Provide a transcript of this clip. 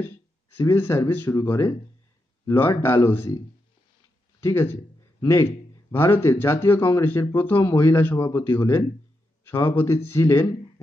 Civil service শুরু করে Lord Dalhousie. ঠিক আছে, নেক্সট, ভারতের জাতীয় কংগ্রেসের প্রথম মহিলা সভাপতি ছিলেন।